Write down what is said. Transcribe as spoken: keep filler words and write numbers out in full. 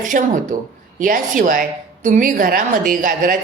सक्षम होतो. याशिवाय तुम्ही घरामध्ये गाजराचे.